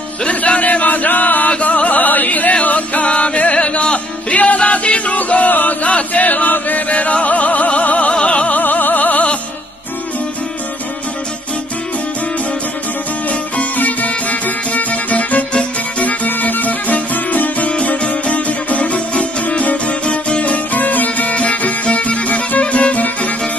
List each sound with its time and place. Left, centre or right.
0.2 s a sound: left
1.5 s music: left
6.9 s music: left
8.5 s music: left
13.7 s music: left
16.3 s music: left
17.6 s music: left